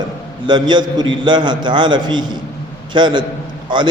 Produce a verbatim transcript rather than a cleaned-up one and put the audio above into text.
Lem yezkurillaha teala fihi kânet.